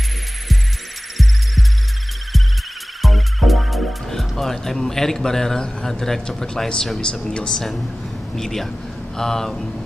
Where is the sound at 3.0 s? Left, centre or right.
Centre.